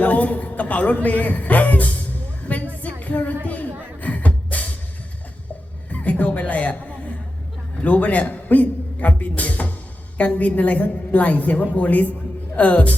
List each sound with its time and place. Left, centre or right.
0.0 s a man's voice: left
2.5 s music: left
5.9 s music: left
10.2 s a woman's voice: left